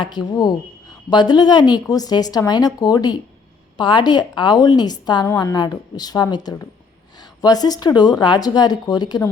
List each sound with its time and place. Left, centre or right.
0.0 s a woman's voice: centre